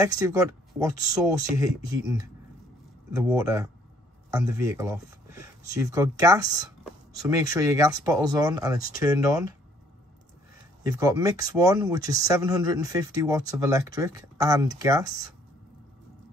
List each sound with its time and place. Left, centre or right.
0.0 s speech: centre
10.8 s speech: centre